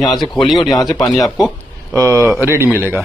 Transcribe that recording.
यहाँ से खोलिए और यहाँ से पानी आपको रेडी मिलेगा।